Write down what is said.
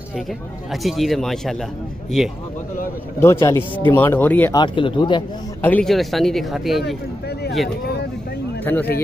ठीक है, अच्छी चीज़ है माशाल्लाह। ये 2.40 डिमांड हो रही है, 8 किलो दूध है। अगली चोलिस्तानी दिखाते हैं जी। ये देखें थनों से ये।